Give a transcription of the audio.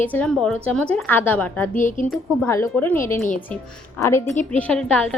দিয়েছিলাম বড় চামচের আদা বাটা, দিয়ে কিন্তু খুব ভালো করে নেড়ে নিয়েছি। আর এদিকে প্রেশারের ডালটা।